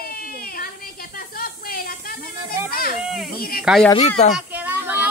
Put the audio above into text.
Carmen, ¿qué pasó, pues? La Carmen, ¿dónde está? Calladita.